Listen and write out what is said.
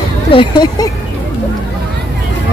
네.